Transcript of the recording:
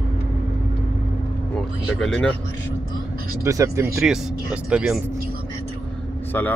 O, degalinė. 273 ST1 Saliaro.